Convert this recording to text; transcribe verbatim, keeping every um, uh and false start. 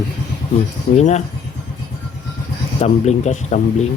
Hmm, hindi na. Tumbling cash, tumbling.